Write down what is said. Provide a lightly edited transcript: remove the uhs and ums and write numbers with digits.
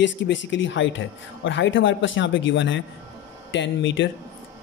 ये इसकी basically height है और हाइट हमारे पास यहाँ पे गिवन है 10 मीटर।